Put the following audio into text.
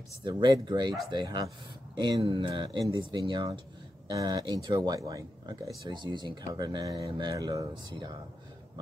The red grapes they have in this vineyard into a white wine. Okay, so he's using Cabernet, Merlot, Syrah,